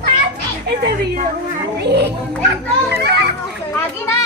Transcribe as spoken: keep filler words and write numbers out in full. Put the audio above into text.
Este video. Aquí.